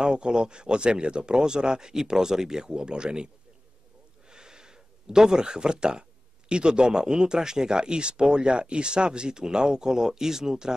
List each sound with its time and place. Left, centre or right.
0.0 s speech: right
4.3 s a sound: centre
6.5 s speech: right